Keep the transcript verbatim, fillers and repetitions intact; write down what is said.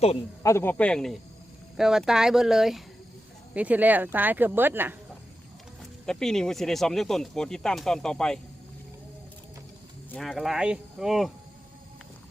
ต้นเอาแต่พอแป้งนี่ แปลว่าตายเบิดเลยปีที่แล้วตายเกือบเบิดน่ะ แต่ปีนี้ว่าสิได้ซ่อมจักต้นโปรดติดตามตอนต่อไปหญ้าก็หลายเออ